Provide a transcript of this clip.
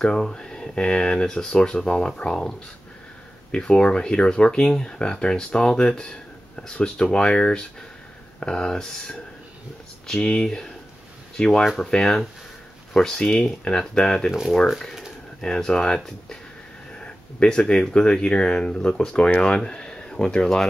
Go, and it's the source of all my problems. Before, my heater was working, but after I installed it, I switched the wires, G wire for fan, for C, and after that it didn't work. And so I had to basically go to the heater and look what's going on. Went through a lot